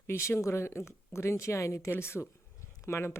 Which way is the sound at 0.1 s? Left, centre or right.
Left.